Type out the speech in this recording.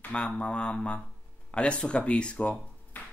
Mamma, mamma. Adesso capisco.